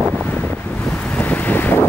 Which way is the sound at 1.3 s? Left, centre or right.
Left.